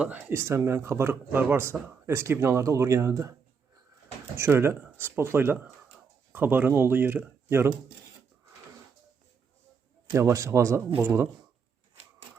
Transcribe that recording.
İstenmeyen kabarıklar varsa eski binalarda olur genelde. Şöyle spatula kabarığın olduğu yeri yarın. Yavaşça, fazla bozmadan.